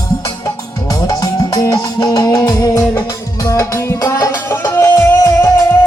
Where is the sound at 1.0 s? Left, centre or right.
Left.